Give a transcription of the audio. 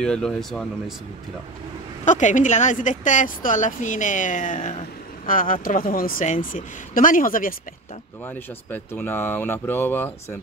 Livello che so hanno messo tutti là. Ok, quindi l'analisi del testo alla fine ha trovato consensi. Domani cosa vi aspetta? Domani ci aspetta una prova, sempre.